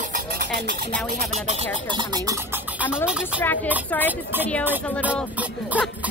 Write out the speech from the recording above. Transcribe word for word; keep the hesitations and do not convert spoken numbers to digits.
And now we have another character coming. I'm a little distracted. Sorry if this video is a little...